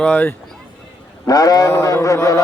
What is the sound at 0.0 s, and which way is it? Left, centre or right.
Speech, left.